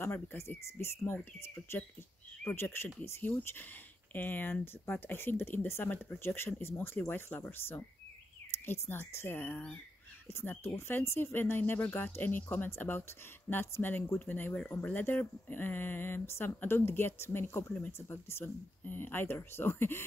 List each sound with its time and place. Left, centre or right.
0.0 s speech: left